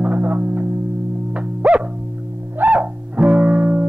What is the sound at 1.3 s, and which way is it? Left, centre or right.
Music, right.